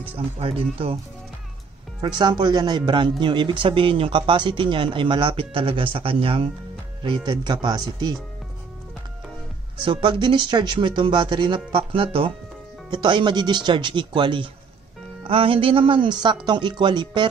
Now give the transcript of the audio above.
6 amp hour din to. For example, yan ay brand new. Ibig sabihin yung capacity niyan ay malapit talaga sa kanyang rated capacity. So pag dinischarge mo itong battery na pack na to, ito ay madidischarge equally. Hindi naman saktong equally, pero